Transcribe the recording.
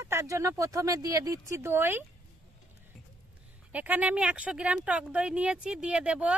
তার জন্য প্রথমে দিয়ে দিচ্ছি দই। এখানে আমি 100 গ্রাম টক দই নিয়েছি, দিয়ে দেব।